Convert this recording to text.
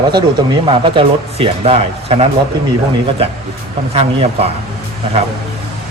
วัสดุตรงนี้มาก็จะลดเสียงได้ ฉะนั้นรถที่มีพวกนี้ก็จะค่อนข้างเงียบกว่านะครับ